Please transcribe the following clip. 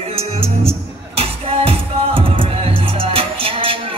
Just as far as I can.